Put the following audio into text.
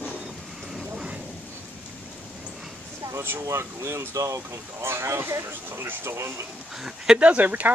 Not sure why Glenn's dog comes to our house when there's a thunderstorm. But It does every time.